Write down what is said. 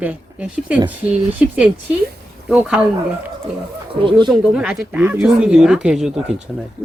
예, 10cm, 10cm 요 가운데. 예, 요 정도면 아주 딱 좋습니다. 여기도 이렇게 해줘도 괜찮아요.